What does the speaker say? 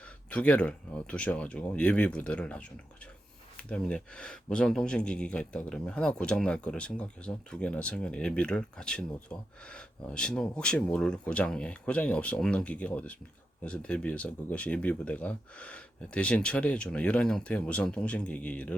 두 개를 두셔가지고 예비 부대를 놔주는 거죠. 그다음에 이제 무선 통신기기가 있다 그러면 하나 고장 날 거를 생각해서 두 개나 세 개나 예비를 같이 놓아서 신호 혹시 모를 고장이 없는 기기가 어디 있습니까? 그래서 대비해서 그것이 예비 부대가 대신 처리해주는 이런 형태의 무선 통신기기를.